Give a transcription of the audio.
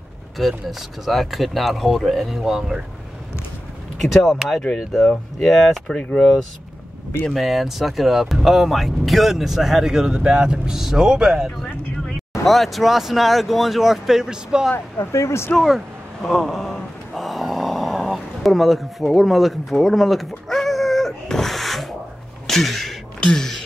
Goodness, because I could not hold it any longer. You can tell I'm hydrated though. Yeah, it's pretty gross. Be a man, suck it up. Oh my goodness, I had to go to the bathroom so badly. All right, Taras and I are going to our favorite spot, our favorite store. Oh. What am I looking for? What am I looking for? What am I looking for?